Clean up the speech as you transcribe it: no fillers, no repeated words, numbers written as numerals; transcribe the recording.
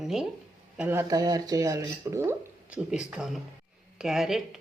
ఎలా తయారు చేయాలో ఇప్పుడు చూపిస్తాను. క్యారెట్.